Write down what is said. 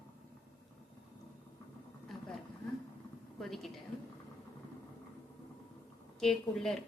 பாருங்க, கொதிக்குது. கேக் உள்ளே.